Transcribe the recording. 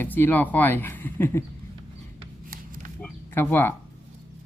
FC รอคอย ครับพ่อ